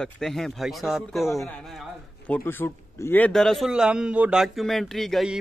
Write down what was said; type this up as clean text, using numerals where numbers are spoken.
सकते हैं भाई साहब को फोटोशूट। ये दरअसल हम वो डॉक्यूमेंट्री गई।